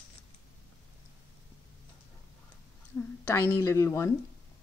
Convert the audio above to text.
Tiny little one.